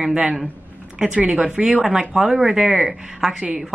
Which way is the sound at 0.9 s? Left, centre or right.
Right.